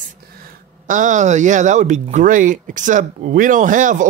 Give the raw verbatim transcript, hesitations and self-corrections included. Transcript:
Uh, yeah, that would be great, except we don't have